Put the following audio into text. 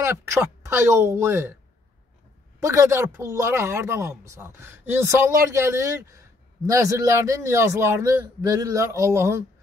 Köpək oğlu. Bu qədər pulları hardan almısan? İnsanlar gəlir, nəzirlərinin niyazlarını verirlər Allahın.